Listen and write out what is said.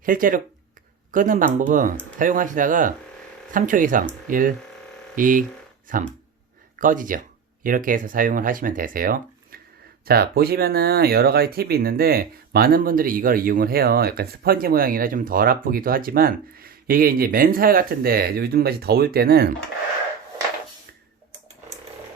실제로 끄는 방법은 사용하시다가 3초 이상 1, 2, 3 꺼지죠. 이렇게 해서 사용을 하시면 되세요. 자, 보시면은 여러 가지 팁이 있는데 많은 분들이 이걸 이용을 해요. 약간 스펀지 모양이라 좀 덜 아프기도 하지만 이게 이제 맨살 같은데 요즘같이 더울 때는.